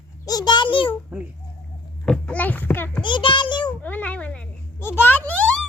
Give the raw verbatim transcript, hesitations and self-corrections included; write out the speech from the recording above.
म्हण की. नाही म्हणाले.